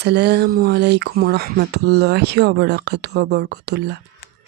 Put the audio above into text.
আসসালামু আলাইকুম রহমতুল্লাহি ওবরাকাতু বরকতুল্লাহ।